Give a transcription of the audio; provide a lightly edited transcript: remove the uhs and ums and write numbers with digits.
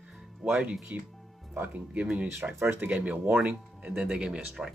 Why do you keep fucking giving me a strike? First they gave me a warning, and then they gave me a strike.